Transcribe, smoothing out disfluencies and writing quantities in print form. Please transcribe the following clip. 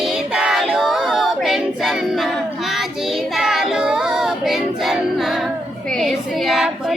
జీతాలు పెంచన్న, మా జీతాలు పెంచన్న, ఫేసు యాప్.